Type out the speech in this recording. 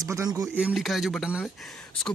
इस बटन को एम लिखा है जो बटन है उसको।